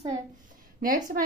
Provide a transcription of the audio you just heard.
है। नेक्स्ट।